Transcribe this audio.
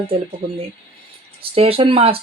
తెలుపుకుంది. Station.